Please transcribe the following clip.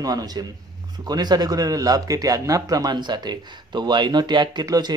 છે. કોની સાથે ગુણેલું? લાભ કે ત્યાગના પ્રમાણ સાથે. તો વાયનો ત્યાગ કેટલો છે?